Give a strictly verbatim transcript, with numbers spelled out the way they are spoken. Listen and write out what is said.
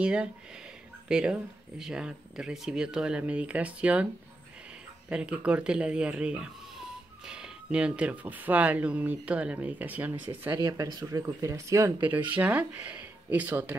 Pero ya recibió toda la medicación para que corte la diarrea. Neoenterofosfalum y toda la medicación necesaria para su recuperación, pero ya es otra.